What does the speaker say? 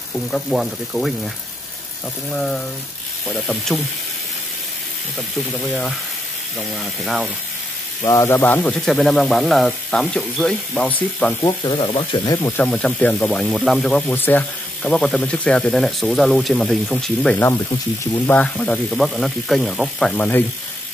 Khung carbon và cái cấu hình này nó cũng gọi là tầm trung trong cái dòng thể thao rồi. Và giá bán của chiếc xe bên em đang bán là 8,5 triệu, bao ship toàn quốc cho tất cả các bác, chuyển hết 100% tiền và bảo hành 1 năm cho các bác mua xe. Các bác quan tâm đến chiếc xe thì liên hệ số Zalo trên màn hình 0975 709 943. Ngoài ra thì các bác đăng ký kênh ở góc phải màn hình.